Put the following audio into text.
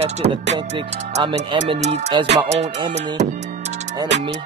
Authentic, authentic. I'm an enemy as my own enemy. Enemy.